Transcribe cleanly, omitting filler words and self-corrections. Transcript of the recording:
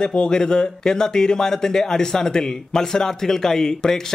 പോകരുത് എന്ന തീരുമാനത്തിന്റെ അടിസ്ഥാനത്തിൽ മത്സരാർത്ഥികൾക്കായി പ്രേക്ഷക